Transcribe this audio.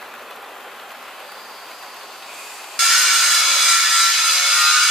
(no speech)